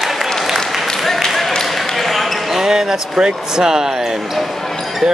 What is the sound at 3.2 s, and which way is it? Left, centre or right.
Speech, right.